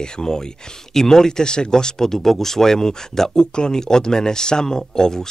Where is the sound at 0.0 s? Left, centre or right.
Centre.